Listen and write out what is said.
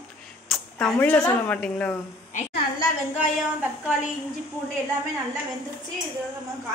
தமிழில் சொல்ல மாட்டீங்களோ? நல்லா வெங்காயம், தக்காளி, இஞ்சி பூண்டு எல்லாமே நல்லா வெந்துருச்சு. இது வந்து நம்ம.